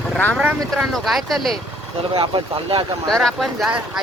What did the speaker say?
राम राम मित्रांनो, काय चालले? तर भाई, आपण चाललोय आता. तर आपण.